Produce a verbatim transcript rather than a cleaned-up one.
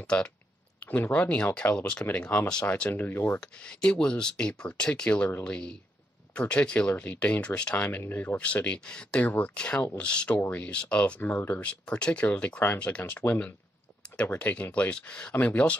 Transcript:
That when Rodney Alcala was committing homicides in New York, it was a particularly, particularly dangerous time in New York City. There were countless stories of murders, particularly crimes against women, that were taking place. I mean, we also